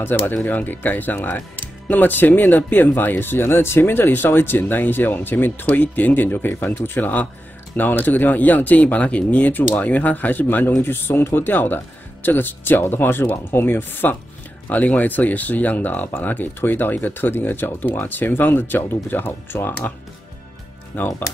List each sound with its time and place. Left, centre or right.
0.0 s speech: left
20.9 s speech: left